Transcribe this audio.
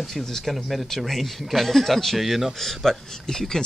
Feel this kind of Mediterranean kind of touch here, you know. But if you can